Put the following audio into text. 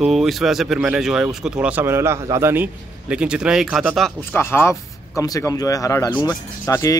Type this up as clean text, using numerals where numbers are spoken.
तो इस वजह से फिर मैंने जो है उसको थोड़ा सा, मैंने बोला ज़्यादा नहीं, लेकिन जितना ये खाता था उसका हाफ कम से कम जो है हरा डालूँ मैं, ताकि।